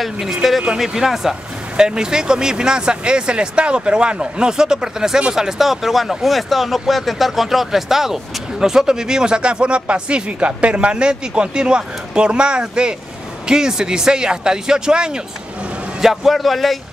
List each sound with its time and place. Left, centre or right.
0.0 s speech: centre
16.0 s speech: centre